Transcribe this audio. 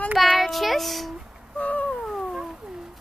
Paardjes.